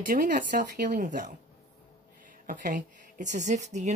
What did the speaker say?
Doing that self-healing, though, okay, it's as if the